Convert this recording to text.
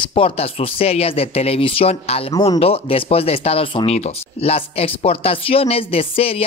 Exporta sus series de televisión al mundo después de Estados Unidos. Las exportaciones de series.